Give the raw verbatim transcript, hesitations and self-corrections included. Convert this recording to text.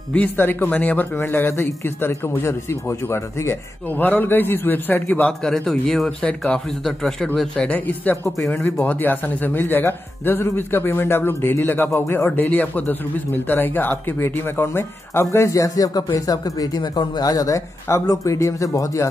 बीस तारीख को मैंने यहाँ पर पेमेंट लगाया था, इक्कीस तारीख को मुझे रिसीव हो चुका था, ठीक है। तो ओवरऑल गाइस इस वेबसाइट की बात करें तो ये वेबसाइट काफी ज्यादा ट्रस्टेड वेबसाइट है। इससे आपको पेमेंट भी बहुत ही आसानी से मिल जाएगा। दस रुपीज का पेमेंट आप लोग डेली लगा पाओगे और डेली आपको दस रुपीज मिलता रहेगा आपके पेटीएम अकाउंट में। अब गाइस जैसे आपका पैसा आपके पेटीएम अकाउंट में आ जाता है, आप लोग पेटीएम से बहुत ही